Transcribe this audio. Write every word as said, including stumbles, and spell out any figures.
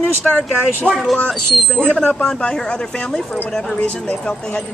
New start, guys. She's been, a lot, she's been given up on by her other family for whatever reason. They felt they had to.